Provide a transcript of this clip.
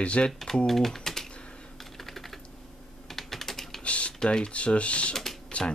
Zpool status tank.